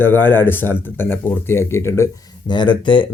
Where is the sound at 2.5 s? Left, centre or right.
Left.